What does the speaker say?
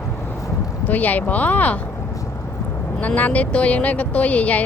ตัวใหญ่บ่ นานๆได้ตัวอย่างน้อยก็ตัวใหญ่ๆ